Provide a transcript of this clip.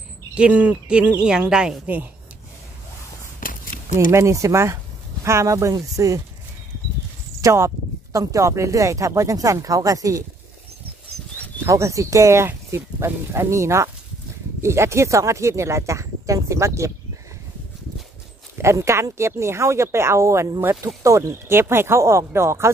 กินอิหยังได้ นี่ นี่แม่นี่สิมาพามาเบิ่งซื่อ จอบ ต้องจอบเรื่อยๆ ถ้าบ่จั่งซั้นเขาก็สิแก่ สิอันนี้เนาะ อีกอาทิตย์สองอาทิตย์นี่แหละจ้ะ จั่งสิมาเก็บ อันการเก็บนี่เฮาอย่าไปเอาอันหมดทุกต้น เก็บให้เขาออกดอก เขา